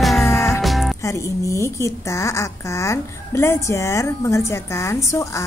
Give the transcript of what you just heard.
Hari ini kita akan belajar mengerjakan soal.